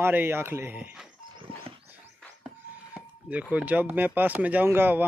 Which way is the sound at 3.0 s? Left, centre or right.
Centre.